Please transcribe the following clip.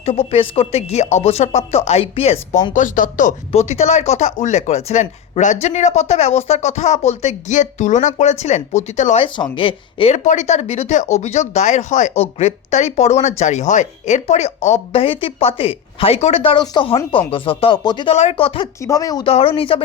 বক্তব্য পেশ করতে গিয়ে অবসরপ্রাপ্ত আইপিএস পঙ্কজ দত্ত পতিতালয়ের কথা উল্লেখ করেছিলেন। রাজ্যের নিরাপত্তা ব্যবস্থার কথা বলতে গিয়ে তুলনা করেছিলেন পতিতালয়ের সঙ্গে। এরপরই তার বিরুদ্ধে অভিযোগ দায়ের হয় ও গ্রেপ্তারি পরোয়ানা জারি হয়। এরপরই অব্যাহতি পাতে হাইকোর্টের দ্বারস্থ হন পঙ্কজ দত্ত। পতিতালয়ের কথা কিভাবে উদাহরণ হিসাবে